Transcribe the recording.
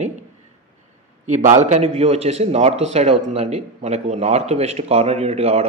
ఈ balcony view వచ్చేసి north side అవుతుందండి. మనకు north west corner unit కావడం.